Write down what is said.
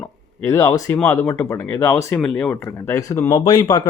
எது அவசியமோ அது மட்டும் பண்ணுங்கள், எது அவசியம் இல்லையோ விட்டுருங்க. தயவுசெய்து மொபைல் பார்க்க.